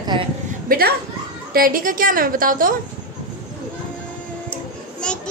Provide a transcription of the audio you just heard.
है। बेटा टेडी का क्या नाम है बताओ तो?